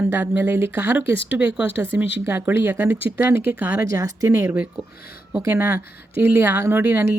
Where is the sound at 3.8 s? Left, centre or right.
Right.